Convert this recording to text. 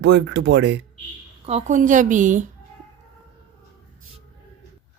একটু পরে। কখন যাবি?